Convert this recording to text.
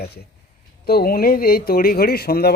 আছে। তো উনি এই তড়িঘড়ি সন্ধ্যা।